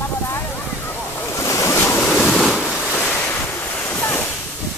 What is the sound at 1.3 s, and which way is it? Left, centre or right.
Waves, left.